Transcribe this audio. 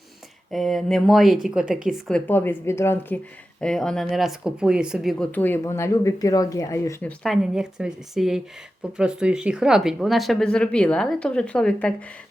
Не moje, tylko такі sklepowe z Biedronki. Ona nieraz kupuje sobie, gotuje, bo ona lubi pierogi, a już nie w stanie, nie chce się jej po prostu już ich robić, bo ona się by zrobiła, ale to вже człowiek tak.